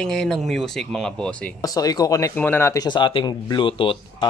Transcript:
Ngayon ng music, mga bossing. So i-connect muna natin siya sa ating Bluetooth.